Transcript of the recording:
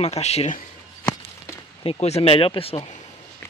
Macaxeira. Tem coisa melhor, pessoal?